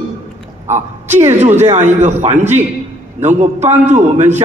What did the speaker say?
啊，借助这样一个环境，能够帮助我们。